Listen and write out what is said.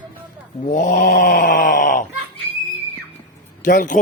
Wow. Gel.